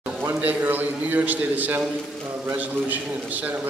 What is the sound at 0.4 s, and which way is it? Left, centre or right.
A man's voice, right.